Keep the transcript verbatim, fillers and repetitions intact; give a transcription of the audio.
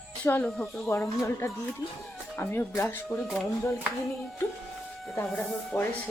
চলো ওকে গরম জলটা দিয়ে দিই, আমিও ব্রাশ করে গরম জল খেয়ে নিই একটু, তারপরে আবার পরে।